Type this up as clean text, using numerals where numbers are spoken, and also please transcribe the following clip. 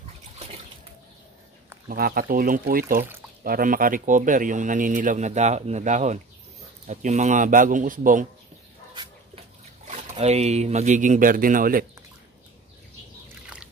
Makakatulong po ito para makarecover yung naninilaw na dahon. At yung mga bagong usbong ay magiging berde na ulit.